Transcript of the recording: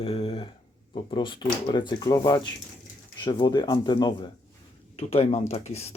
Po prostu recyklować przewody antenowe. Tutaj mam taki